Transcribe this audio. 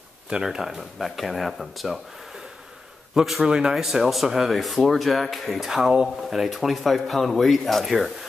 dinner time, and that can't happen. So looks really nice. I also have a floor jack, a towel, and a 25-pound weight out here.